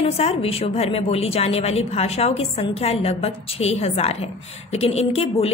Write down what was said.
अनुसार विश्व भर में बोली जाने वाली भाषाओं की संख्या लगभग 6000 है, लेकिन इनके बोले